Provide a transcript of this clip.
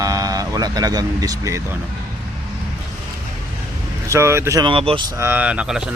Wala talagang display ito, ano. So ito siya mga boss, nakalas na.